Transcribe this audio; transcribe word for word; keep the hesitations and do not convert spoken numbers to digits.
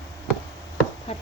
ผัด